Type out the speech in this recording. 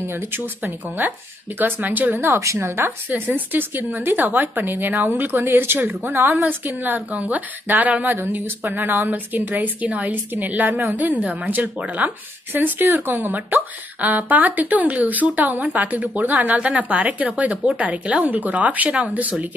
நீங்கள் வந்து சூஸ் பண்ணிக்கோங்க. Because மஞ்சள் வந்து ஆப்ஷனல் தான். சென்சிட்டிவ் ஸ்கின் வந்து இதை அவாய்ட் பண்ணிருங்க. ஏன்னா அவங்களுக்கு வந்து எரிச்சல் இருக்கும். நார்மல் ஸ்கின்லாம் இருக்கவங்க தாராளமாக அதை வந்து யூஸ் பண்ணலாம். Normal skin, dry skin, oily skin எல்லாருமே வந்து இந்த மஞ்சள் போடலாம். சென்சிட்டிவ் இருக்கவங்க மட்டும் பார்த்துட்டு உங்களுக்கு சூட் ஆகுமான்னு பார்த்துக்கிட்டு போடுங்க. அதனால தான் நான் இப்போ அரைக்கிறப்போ இதை போட்டு அரைக்கல, உங்களுக்கு ஒரு ஆப்ஷனாக வந்து சொல்லிக்கிறேன்.